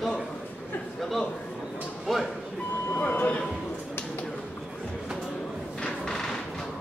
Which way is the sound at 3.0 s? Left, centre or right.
Left.